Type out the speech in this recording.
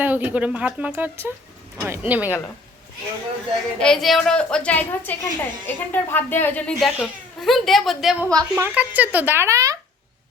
দেখো কি করে ভাত মাখা হচ্ছে, ওই নেমে গেল। এই যে ওর জায়গা হচ্ছে এখানটায়, এখানটার ভাত দেওয়া ওই জন্যই দেখো। দেবো দেবো, ভাত মাখাচ্ছে তো, দাঁড়া।